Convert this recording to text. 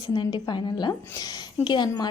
అండి ఫైనల్లో. ఇంక ఇదన్నమాట.